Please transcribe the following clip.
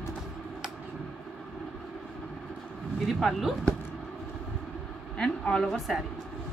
ఇది పళ్ళు and all over sari.